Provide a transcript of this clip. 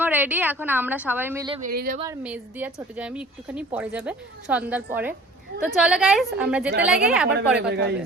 Ready, এখন আমরা সবাই মিলে বেরিয়ে যাবো। আর মেজদি আর ছোট জামাই একটুখানি পরে যাবে সন্ধ্যার পরে। তো চলো গাইস, আমরা যেতে লাগি, আবার পরে কথা হবে।